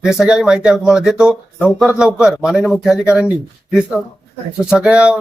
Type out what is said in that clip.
ते सगळ्या माहिती आम्ही तुम्हाला देतो. लवकरात लवकर माननीय मुख्याधिकाऱ्यांनी ते सगळ्या.